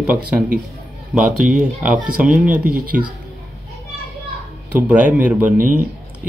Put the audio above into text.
पाकिस्तान की। बात तो ये है, आपकी समझ नहीं आती ये चीज़। तो बराए मेहरबानी।